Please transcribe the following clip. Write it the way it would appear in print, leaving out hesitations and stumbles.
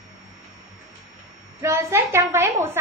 Rồi set chân váy màu xanh.